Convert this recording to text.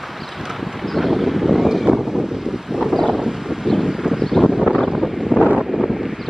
(no speech)